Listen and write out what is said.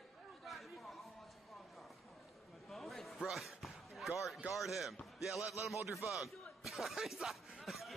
Bro, guard him. Yeah, let him hold your phone.